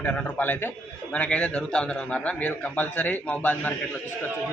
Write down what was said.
2 రూపాయలు అయితే మనకైతే జరుగుతూ ఉంది అనమాట. మీరు కంపల్సరీ మహబూబాబాద్ మార్కెట్లో తీసుకొచ్చి.